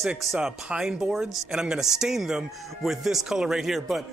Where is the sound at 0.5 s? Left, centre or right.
Centre.